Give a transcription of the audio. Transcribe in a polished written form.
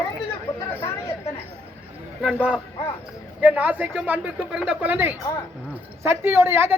குழந்தைகள் புத்திரஸ்தானம் எத்தனை? நண்பா, என் ஆசைக்கும் அன்புக்கும் பிறந்த குழந்தை சக்தியோட யாக.